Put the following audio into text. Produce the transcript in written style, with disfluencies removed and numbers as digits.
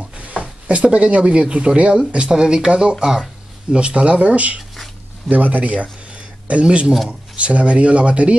Este pequeño video tutorial está dedicado a los taladros de batería. El mismo se le averió la batería.